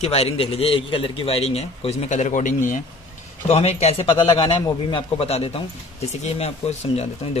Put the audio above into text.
की वायरिंग देख लीजिए, एक ही कलर की वायरिंग है, कोई इसमें कलर कोडिंग नहीं है। तो हमें कैसे पता लगाना है वो भी मैं आपको बता देता हूँ। जैसे कि मैं आपको समझा देता हूँ।